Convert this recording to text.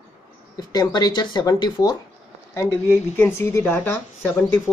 If temperature 74, and we can see the data 74.